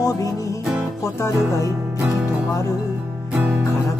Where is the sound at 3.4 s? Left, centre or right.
Right.